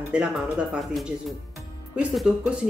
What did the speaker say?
della mano da parte di Gesù. Questo tocco significa